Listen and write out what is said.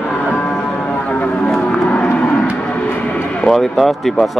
Kualitas di pasar.